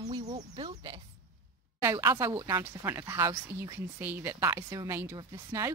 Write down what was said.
We will build this. So as I walk down to the front of the house, you can see that that is the remainder of the snow.